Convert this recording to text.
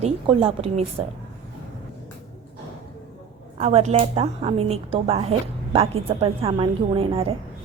कोल्हापुरी मिसळ. आवरले, आता आम्ही निघतो बाहेर. बाकीचं पण सामान घेऊन येणार आहे.